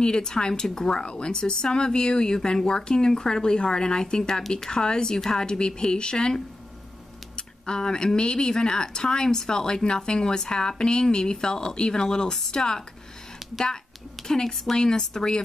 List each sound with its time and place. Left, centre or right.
0.0 s speech: centre
4.2 s speech: centre
4.6 s speech: centre
14.2 s speech: centre